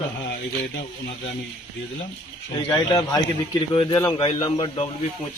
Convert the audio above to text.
হ্যাঁ, এই গাড়িটা ওনাকে আমি দিয়ে দিলাম। এই গাড়িটা ভাইকে বিক্রি করে দিলাম। গাড়ির নাম্বার WB 25।